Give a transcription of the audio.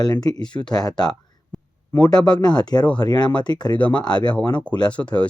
નાગાલેન્ડથી issue થયા હતા. મોટાભાગના હથિયારો હરિયાણામાંથી ખરીદવામાં આવ્યા હોવાનો ખુલાસો થયો.